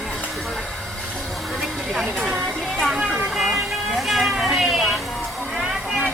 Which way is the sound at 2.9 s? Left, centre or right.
Centre.